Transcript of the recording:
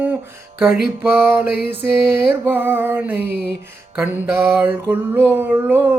கழிப்பாலை சேர்வானை கண்டாள் கொள்ளோளோ.